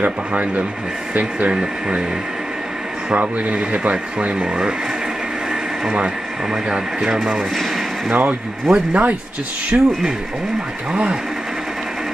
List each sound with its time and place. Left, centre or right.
0.0 s speech: right
1.5 s speech: right
3.5 s speech: right
5.9 s speech: right
8.1 s speech: right
8.7 s speech: right